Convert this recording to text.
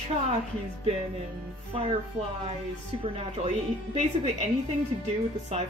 Chuck, he's been in Firefly, Supernatural, basically anything to do with the sci